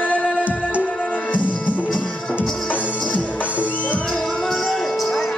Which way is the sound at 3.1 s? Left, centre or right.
Left.